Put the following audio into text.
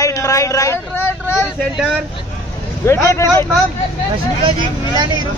Right, right, right. Centre. Wait, wait, wait. Rashmika ji, Milani.